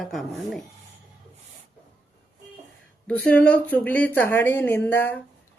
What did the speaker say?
कामा नये. दुसरे लोक चुगली, चहाडी, निंदा.